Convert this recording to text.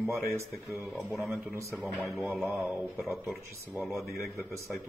Schimbarea este că abonamentul nu se va mai lua la operator, ci se va lua direct de pe site-ul.